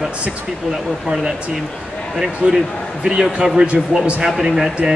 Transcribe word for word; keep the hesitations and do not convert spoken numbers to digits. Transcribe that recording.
About six people that were part of that team. That included video coverage of what was happening that day.